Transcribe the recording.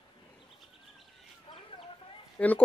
इनको।